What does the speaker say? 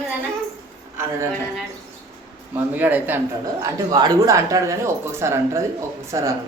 అనడంట. Mummy గాడు అయితే అంటాడు, అంటే వాడు కూడా అంటాడు కానీ ఒక్కొక్కసారి అంటది, ఒక్కొక్కసారి అనడు.